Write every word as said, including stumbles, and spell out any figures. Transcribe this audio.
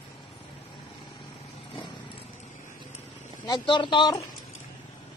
Nagtortor.